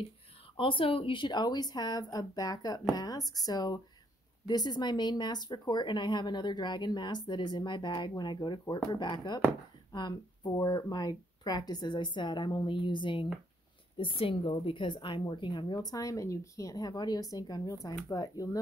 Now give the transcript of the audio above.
Also, you should always have a backup mask. So this is my main mask for court, and I have another dragon mask that is in my bag when I go to court for backup. For my practice, as I said, I'm only using the single because I'm working on real time and you can't have AudioSync on real time, but you'll